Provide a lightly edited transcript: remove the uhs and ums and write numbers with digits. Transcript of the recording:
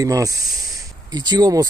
います。いちごも。